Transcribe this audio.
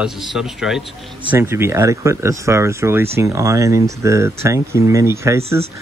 Substrates seem to be adequate as far as releasing iron into the tank in many cases.